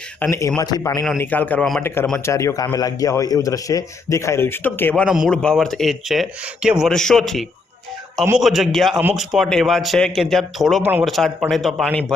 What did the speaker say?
અને એમાંથી પાણીનો નિકાલ કરવા માટે કર્મચારીઓ કામે લાગ્યા હોય એવું દ્રશ્ય દેખાઈ રહ્યું છે. તો કહેવાનો મૂળ ભાવાર્થ એ જ છે કે વર્ષોથી અમુક જગ્યા, અમુક સ્પોટ એવા છે કે જ્યાં થોડો પણ વરસાદ પડે તો પાણી.